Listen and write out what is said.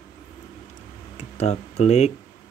Kita klik.